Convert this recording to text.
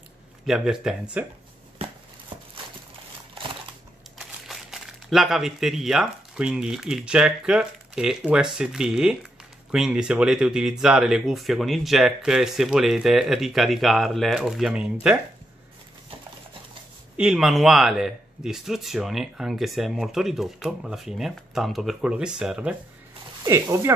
Le avvertenze, la cavetteria, quindi il jack e USB, quindi se volete utilizzare le cuffie con il jack e se volete ricaricarle ovviamente, il manuale di istruzioni, anche se è molto ridotto alla fine, tanto per quello che serve, e ovviamente.